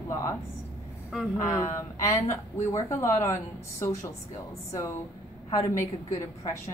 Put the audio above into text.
Lost. And we work a lot on social skills, so how to make a good impression.